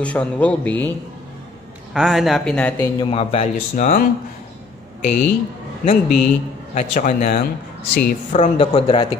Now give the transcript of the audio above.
Will be, hahanapin natin yung mga values ng A, ng B, at saka ng C from the quadratic.